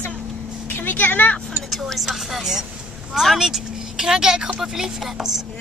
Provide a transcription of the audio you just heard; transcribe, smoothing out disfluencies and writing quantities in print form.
Can we get them out from the tourist office? Yeah. So I need. Can I get a couple of leaflets?